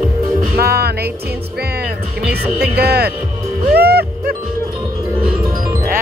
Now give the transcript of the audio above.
Come on, 18 spins. Give me something good.